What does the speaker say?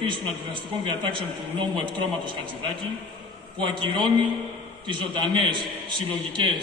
Των αντιδραστικών διατάξεων του νόμου εκτρώματος Χατζηδάκη, που ακυρώνει τις ζωντανές συλλογικές.